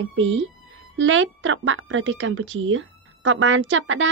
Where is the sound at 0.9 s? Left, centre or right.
Right.